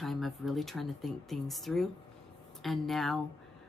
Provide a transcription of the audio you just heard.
Time of really trying to think things through. And now